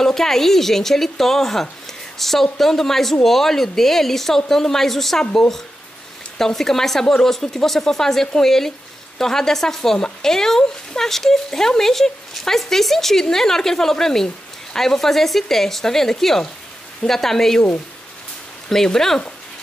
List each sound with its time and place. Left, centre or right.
0.0 s speech: centre
6.3 s speech: centre
18.7 s speech: centre